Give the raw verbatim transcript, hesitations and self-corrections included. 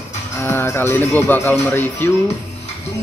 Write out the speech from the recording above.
Nah, kali ini gue bakal mereview.